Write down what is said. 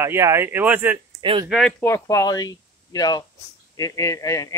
Yeah, it was very poor quality, you know,